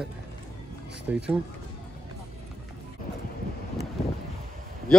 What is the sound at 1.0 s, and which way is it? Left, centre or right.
Speech, centre.